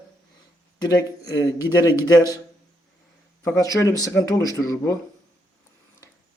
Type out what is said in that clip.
Direkt gidere gider. Fakat şöyle bir sıkıntı oluşturur bu.